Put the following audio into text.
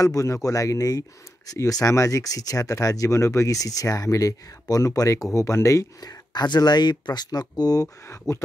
बुझ्नको लागि नै यो सामाजिक शिक्षा तथा जीवनोपयोगी शिक्षा हामीले पढ्नु परेको हो भन्दै आजलाई प्रश्नको उत्तर।